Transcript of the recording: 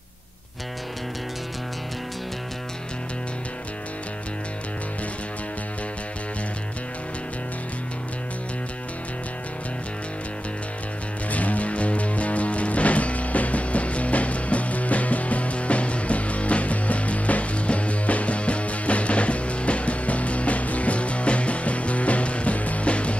(no speech)